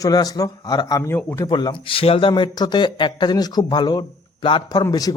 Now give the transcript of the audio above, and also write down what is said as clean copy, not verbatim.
চলে আসলো আর আমিও উঠে পড়লাম। শিয়ালদা মেট্রোতে একটা জিনিস খুব ভালো, প্ল্যাটফর্ম বেশি।